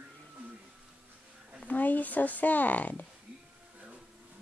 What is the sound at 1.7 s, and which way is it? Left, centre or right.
Speech, left.